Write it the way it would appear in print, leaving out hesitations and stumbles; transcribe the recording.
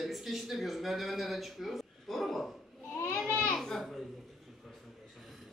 Üst geçit de biliyoruz. Merdivenlerden çıkıyoruz. Doğru mu? Evet. Heh.